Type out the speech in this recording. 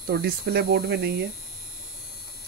तो display board में नहीं है।